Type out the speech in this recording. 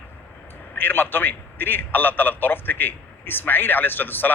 এর মাধ্যমে তিনি আল্লাহ তাআলার তরফ থেকে ইসমাঈল আলাইহিস সালাম।